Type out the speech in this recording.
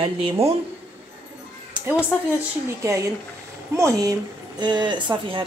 الليمون. ايوا صافي هادشي اللي كاين. المهم صافي.